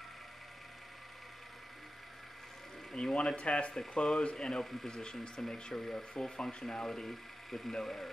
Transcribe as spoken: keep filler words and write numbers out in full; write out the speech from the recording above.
And you want to test the close and open positions to make sure we have full functionality with no error.